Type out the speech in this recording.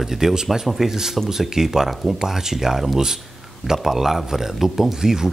De Deus, mais uma vez estamos aqui para compartilharmos da palavra do pão vivo.